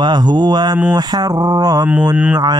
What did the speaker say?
وهو محرم.